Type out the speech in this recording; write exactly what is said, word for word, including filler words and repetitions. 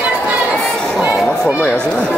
Faen, han får med øya sine.